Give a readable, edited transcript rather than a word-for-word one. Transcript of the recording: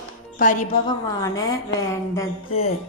പരിഭവമാണ് വേണ്ടത്.